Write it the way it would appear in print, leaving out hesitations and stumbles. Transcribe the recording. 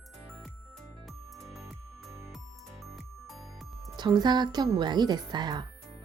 정사각형 모양이 됐어요.